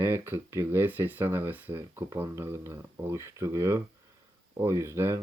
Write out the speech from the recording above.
41 ile 80 arası kuponlarını oluşturuyor. O yüzden.